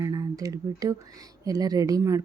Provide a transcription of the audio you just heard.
ಅಂತೇಳ್ಬಿಟ್ಟು ಎಲ್ಲ ರೆಡಿ.